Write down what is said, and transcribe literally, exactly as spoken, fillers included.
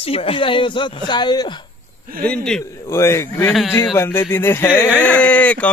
टिपिरहेको छ चाय, green tea. ओए, ग्रिन टी भन्दै दिने। ए।